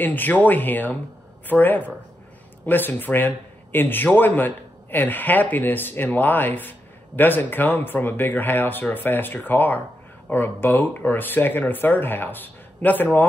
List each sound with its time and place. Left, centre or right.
0.0 s a man's voice: left